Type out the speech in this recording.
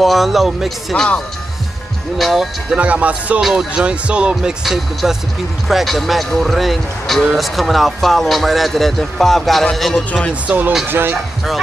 On Low mixtape. You know, then I got my solo joint, solo mixtape, the best of PD Crack, the Matt Go Ring. Yeah. That's coming out following right after that. Then Five got an independent solo joint.